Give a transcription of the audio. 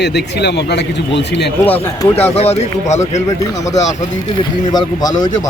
দেখছিলাম আপনারা কিছু বলছিলেন। খুব কোচ আশাবাদী, খুব ভালো খেলবে টিম। আমাদের আশা দিয়েছে যে টিম এবার খুব ভালো হয়েছে।